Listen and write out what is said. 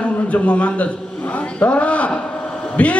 हुनुहुन्छ म मान्दछु। तर।